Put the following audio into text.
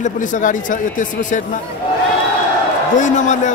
Police अगाडि छ यो तेस्रो सेटमा। 2 नम्बरले।